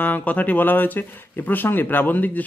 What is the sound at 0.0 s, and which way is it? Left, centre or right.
Speech, left.